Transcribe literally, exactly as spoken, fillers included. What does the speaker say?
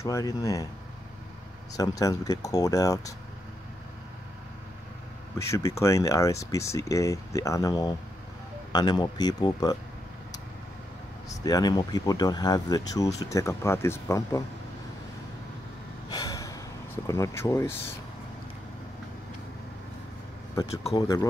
Right in there. Sometimes we get called out. We should be calling the R S P C A, the animal, animal people, but the animal people don't have the tools to take apart this bumper. So got no choice but to call the